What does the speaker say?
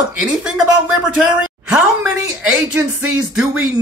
Anything about libertarians? How many agencies do we